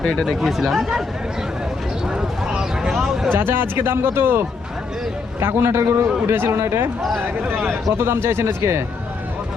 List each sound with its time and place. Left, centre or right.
0.0 s speech: centre
0.3 s speech: centre
2.0 s a sound: centre
3.3 s a man's voice: right
7.9 s speech: right